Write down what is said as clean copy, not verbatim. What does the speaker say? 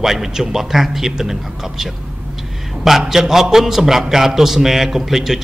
វែងមួយជុំរបស់ថាសធៀបទៅនឹងអកប់ចិត្ត។ បាទអញ្ចឹងអរគុណសម្រាប់ការទស្សនាកុំភ្លេចចុច។